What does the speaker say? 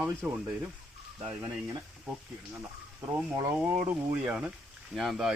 ആവശ്യമുണ്ടെങ്കിലും ദാ ഇവനെ ഇങ്ങനെ പൊക്കിയിടും. കണ്ടോ, ഇത്രയും മുളകോട് കൂടിയാണ് ഞാൻ ദാ.